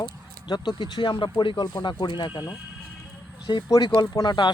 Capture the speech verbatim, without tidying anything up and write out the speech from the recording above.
যত কিছুই আমরা পরিকল্পনা করি না কেন, সেই পরিকল্পনাটা।